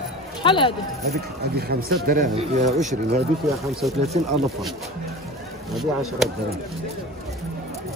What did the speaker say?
شحال هذه؟ هذه 5 دراهم فيها 20، هذه فيها 35 الف فرنك، هذه 10 دراهم.